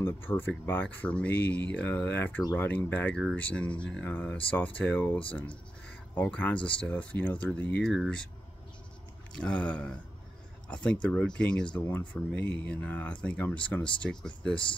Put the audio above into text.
The perfect bike for me after riding baggers and softails and all kinds of stuff, you know, through the years. I think the Road King is the one for me, and I think I'm just going to stick with this.